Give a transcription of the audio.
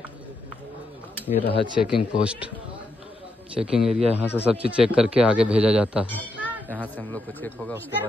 ये रहा checking post, checking area. यहाँ से सब चीज़ चेक करके आगे भेजा जाता है। यहाँ से हम लोग को चेक होगा, उसके बाद।